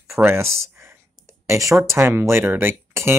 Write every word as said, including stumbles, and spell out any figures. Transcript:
Piraeus. A short time later they came.